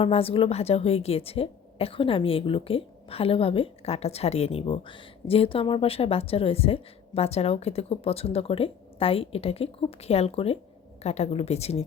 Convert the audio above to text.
আমার মাছগুলো ভাজা হয়ে গিয়েছে। এখন আমি এগুলোকে ভালোভাবে কাটা ছাড়িয়ে নিব। যেহেতু আমার বাসায় বাচ্চা রয়েছে, বাচ্চারাও খেতে খুব পছন্দ করে, তাই এটাকে খুব খেয়াল করে কাটাগুলো বেছে নিতে।